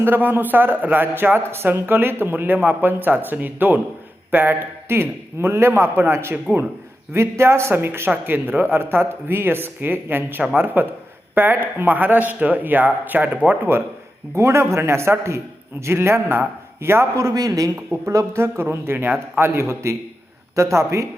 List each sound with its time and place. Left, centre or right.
0.0 s a man's voice: right
6.3 s speech: right
7.1 s a man's voice: right
14.3 s a man's voice: right
18.0 s a man's voice: right
19.5 s a man's voice: right